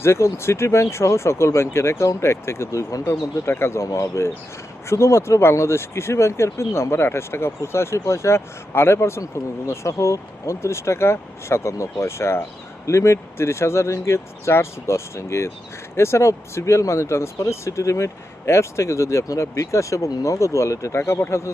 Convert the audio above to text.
যে কোন city bank সহ সকল ব্যাংকের অ্যাকাউন্টে 1 থেকে 2 ঘন্টার মধ্যে টাকা জমা হবে। শুধুমাত্র বাংলাদেশ কৃষি ব্যাংকের পিন নাম্বার 28 টাকা 85 পয়সা, 2.5% প্রণোদনা সহ 29 টাকা 57 পয়সা। Limit 30,000 ringgit, charge 10 ringgit. এছাড়াও সিবিএল মানি ট্রান্সফারের city remit apps থেকে যদি আপনারা বিকাশ এবং নগদ ওয়ালেটে টাকা পাঠাতে